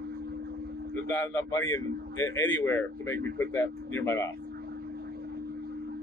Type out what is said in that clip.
There's not enough money in anywhere to make me put that near my mouth.